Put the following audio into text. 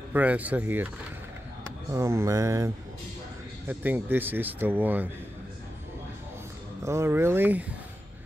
Pressa here. Oh man, I think this is the one. Oh really?